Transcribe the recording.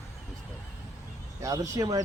നമസ്കാരം. യാദൃശ്ചികമായിട്ട്.